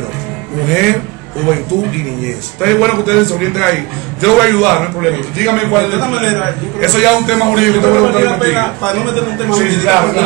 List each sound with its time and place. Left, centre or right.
0.7 s a man's voice: centre
2.6 s a man's voice: centre
5.9 s a man's voice: left
6.8 s a man's voice: centre
7.9 s a man's voice: centre
9.8 s a man's voice: centre